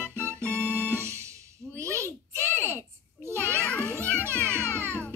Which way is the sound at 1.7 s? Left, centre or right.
Right.